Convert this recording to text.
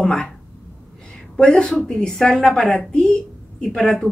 Más. Puedes utilizarla para ti y para tu